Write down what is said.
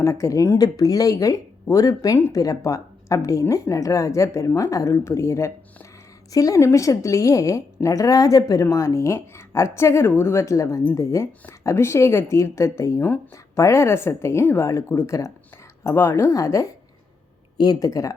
உனக்கு 2 பிள்ளைகள், ஒரு பெண் பிறப்பா அப்படின்னு நடராஜ பெருமான் அருள் புரிகிறார். சில நிமிஷத்துலேயே நடராஜ பெருமானே அர்ச்சகர் உருவத்தில் வந்து அபிஷேக தீர்த்தத்தையும் பழரசத்தையும் இவாளுக்கு கொடுக்குறா. அவளும் அதை ஏற்றுக்கிறா.